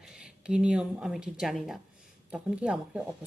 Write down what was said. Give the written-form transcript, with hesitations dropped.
কী নিয়ম আমি ঠিক জানি না, তখন কি আমাকে।